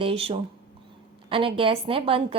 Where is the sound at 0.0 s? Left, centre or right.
Right.